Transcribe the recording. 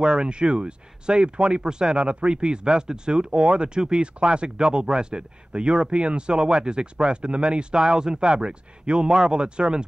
Wear and shoes. Save 20% on a three-piece vested suit or the two-piece classic double-breasted. The European silhouette is expressed in the many styles and fabrics. You'll marvel at Serman's.